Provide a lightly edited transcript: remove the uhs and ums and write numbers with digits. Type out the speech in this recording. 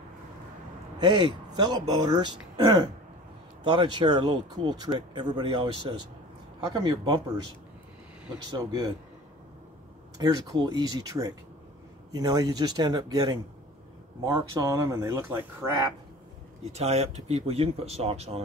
Hey, fellow boaters, thought I'd share a little cool trick. Everybody always says, how come your bumpers look so good? Here's a cool, easy trick. You know, you just end up getting marks on them and they look like crap. You tie up to people, you can put socks on them.